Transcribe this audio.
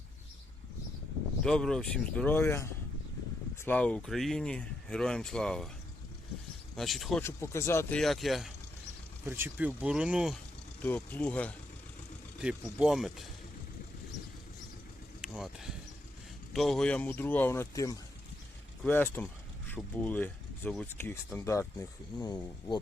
Доброго всім здоров'я, слава Україні, героям слава! Значить, хочу показати, як я причепив борону до плуга типу Бомет. От. Довго я мудрував над тим квестом, що були заводських стандартних, ну, в